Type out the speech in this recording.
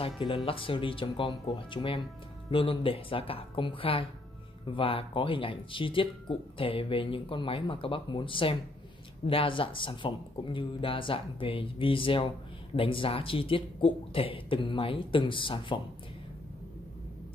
Kỳlanluxury.com của chúng em luôn luôn để giá cả công khai và có hình ảnh chi tiết cụ thể về những con máy mà các bác muốn xem, đa dạng sản phẩm cũng như đa dạng về video đánh giá chi tiết cụ thể từng máy, từng sản phẩm.